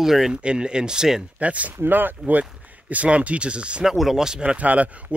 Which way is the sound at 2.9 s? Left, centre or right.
Right.